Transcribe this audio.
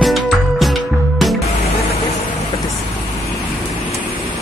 Pedes.